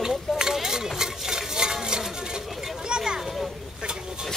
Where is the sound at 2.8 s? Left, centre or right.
Right.